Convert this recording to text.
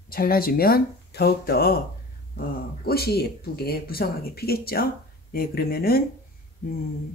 잘라주면 더욱더 꽃이 예쁘게 무성하게 피겠죠. 네, 그러면은.